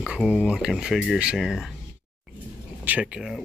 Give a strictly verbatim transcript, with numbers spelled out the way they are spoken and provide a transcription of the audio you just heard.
Cool looking figures here. Check it out.